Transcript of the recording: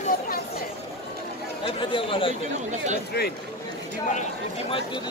ابعد يا ولد. If you want to do.